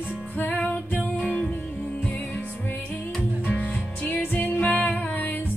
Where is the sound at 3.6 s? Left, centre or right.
Left.